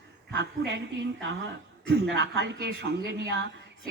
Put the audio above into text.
ঠাকুর একদিন তাহা রাখালকে সঙ্গে নিয়া।